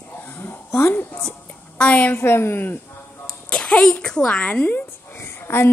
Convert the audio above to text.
What? I am from Cakeland, and